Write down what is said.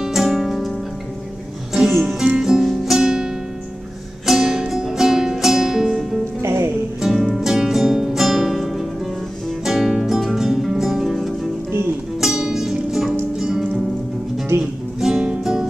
D A E D.